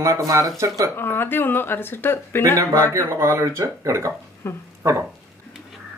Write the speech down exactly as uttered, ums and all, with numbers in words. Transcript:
നന്നായിട്ടൊന്ന് അരച്ചിട്ട് ആദ്യം ഒന്ന് അരച്ചിട്ട് പിന്നെ പിന്നെ ബാക്കിയുള്ള പാലൊഴിച്ച് എടുക്കാം കേട്ടോ.